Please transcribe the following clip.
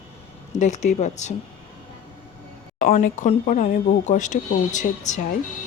দেখতেই পাচ্ছেন। অনেকক্ষণ পর আমি বহু কষ্টে পৌঁছে যাই।